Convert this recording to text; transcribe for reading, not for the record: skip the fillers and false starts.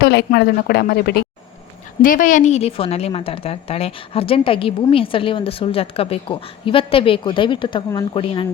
Like ಮಾಡೋದನ್ನು ಕೂಡ ಮರಿಬೇಡಿ. ದೇವಯಾನಿ ಇಲ್ಲಿ ಫೋನಲ್ಲಿ ಮಾತಾಡ್ತಾ ಇರ್ತಾಳೆ. ಅರ್ಜೆಂಟಾಗಿ ಭೂಮಿ ಹೆಸರಲ್ಲಿ ಒಂದು ಸುಳ್ಳು ಜಾತಕ ಬೇಕು, ಇವತ್ತೇ ಬೇಕು, ದಯವಿಟ್ಟು ತಗೊಂಬಂದು ಕೊಡಿ ನನಗೆ.